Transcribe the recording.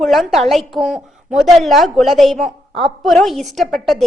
குலம் தலைக்கும். முதல்ல குலதெய்வம், அப்புறம் இஷ்டப்பட்ட.